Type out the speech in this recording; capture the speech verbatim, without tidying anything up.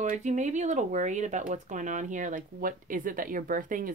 You may be a little worried about what's going on here. Like, what is it that you're birthing?